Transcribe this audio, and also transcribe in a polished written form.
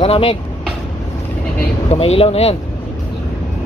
Kana, Meg. Kamailaw na yan.